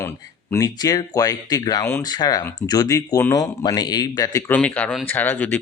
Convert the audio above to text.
নিচের কয়েকটি গ্রাউন্ড ছাড়া যদি কোনো, মানে এই ব্যতিক্রমী কারণ ছাড়া যদি।